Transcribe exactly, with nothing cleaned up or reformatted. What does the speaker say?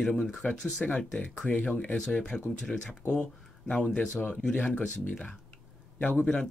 이름은 그가 출생할 때 그의 형 에서의 발꿈치를 잡고 나온 데서 유래한 것입니다. 야곱이란